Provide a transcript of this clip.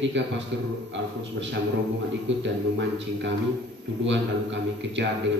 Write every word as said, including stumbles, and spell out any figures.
Ketika Pastor Alphonse bersama rombongan ikut dan memancing kami duluan, lalu kami kejar dengan.